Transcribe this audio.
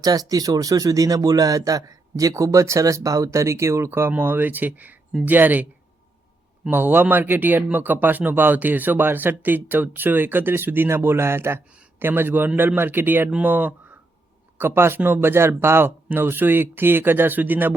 50થી 1600 સુધીના બોલાયા હતા, જે ખૂબ જ સરસ ભાવ તરીકે ઓળખવામાં આવે છે. જ્યારે મહુવા માર્કેટ યાર્ડમાં કપાસનો ભાવ 1362થી 1431 સુધીના બોલાયા હતા. તેમજ ગોંડલ માર્કેટ યાર્ડમાં કપાસનો બજાર ભાવ 901થી 1000 સુધીના.